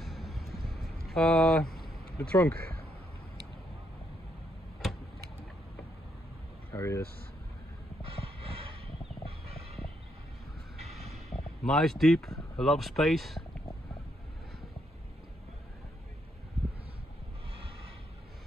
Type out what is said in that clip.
The trunk. There it is. Nice deep, a lot of space.